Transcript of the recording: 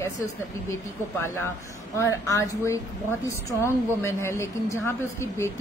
कैसे उसने अपनी बेटी को पाला और आज वो एक बहुत ही स्ट्रांग वुमेन है। लेकिन जहाँ पे उसकी बेटी